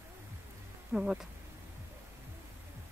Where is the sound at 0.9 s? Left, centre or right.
Centre.